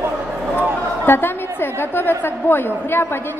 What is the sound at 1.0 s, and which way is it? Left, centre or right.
A woman's voice, left.